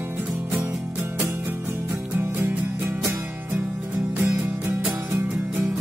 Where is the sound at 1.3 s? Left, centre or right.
Right.